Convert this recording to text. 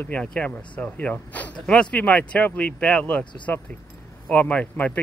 Me on camera, so you know, it must be my terribly bad looks or something, or my big.